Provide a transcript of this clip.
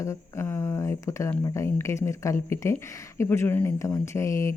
అయిపోతుంది అనమాట in case మీరు కలిపితే. ఇప్పుడు చూడండి ఎంత మంచిగా.